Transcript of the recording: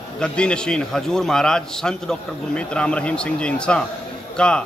गद्दी नशीन हजूर महाराज संत doctor Gurmeet Ram Rahim Singh ji इंसा का।